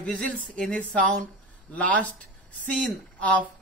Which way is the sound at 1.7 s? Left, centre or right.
Left.